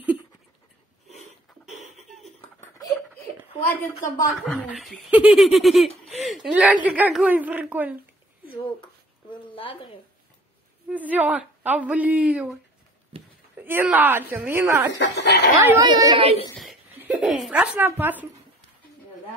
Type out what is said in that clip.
Хватит собаку мучить. Гляньте, какой прикольный. Звук. Все, облил. И начал, и начал. Ой-ой-ой. Страшно опасно. Да.